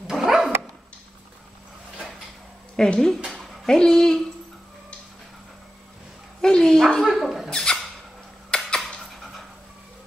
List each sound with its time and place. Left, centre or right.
0.0 s dog: centre
2.7 s a child's voice: centre
6.4 s dog: centre
7.4 s a sound: centre
8.5 s cutlery: centre